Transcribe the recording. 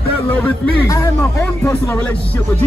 That loveth me. I have my own personal relationship with Jesus.